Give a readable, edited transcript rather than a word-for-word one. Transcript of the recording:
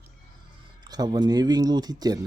ครับวันนี้วิ่งลูกที่ 7